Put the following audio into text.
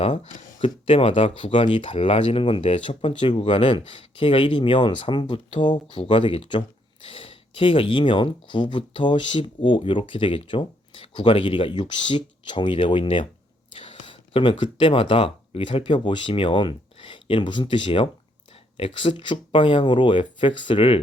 그때마다 구간이 달라지는 건데 첫 번째 구간은 k가 1이면 3부터 9가 되겠죠. K가 2면 9부터 15 이렇게 되겠죠. 구간의 길이가 6씩 정의되고 있네요. 그러면 그때마다 여기 살펴보시면 얘는 무슨 뜻이에요? X축 방향으로 fx를